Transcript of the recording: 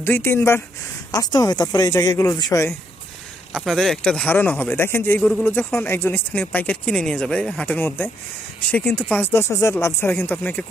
2-3 বার আসতে হবে, তারপরে এই জায়গাগুলোর বিষয়ে আপনাদের একটা ধারণা হবে। দেখেন যে এই গরুগুলো যখন একজন স্থানীয় পাইকার কিনে নিয়ে যাবে হাটের মধ্যে, সে কিন্তু 5-10 হাজার লাভ ছাড়া কিন্তু আপনাকে।